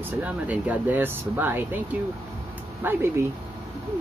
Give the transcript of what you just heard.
Salamat and God bless. Bye-bye. Thank you. Bye, baby.